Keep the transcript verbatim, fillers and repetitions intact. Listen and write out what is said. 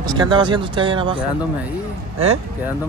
Pues, ¿qué andaba haciendo usted allá abajo? Quedándome ahí. ¿Eh? Quedándome.